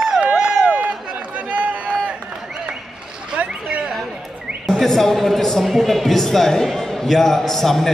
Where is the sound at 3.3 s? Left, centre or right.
Right.